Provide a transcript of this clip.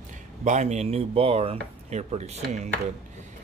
Buy me a new bar here pretty soon, but.